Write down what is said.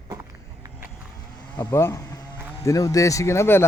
അപ്പോൾ ഇതിന് ഉദ്ദേശിക്കുന്ന വില.